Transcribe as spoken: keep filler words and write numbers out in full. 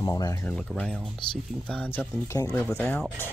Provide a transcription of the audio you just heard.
Come on out here and look around, see if you can find something you can't live without.